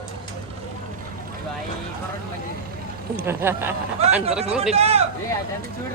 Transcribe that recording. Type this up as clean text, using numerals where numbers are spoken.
అందరికి. చూడు.